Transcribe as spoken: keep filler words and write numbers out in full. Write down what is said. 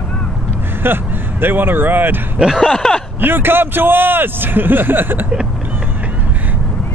They want to ride. You come to us!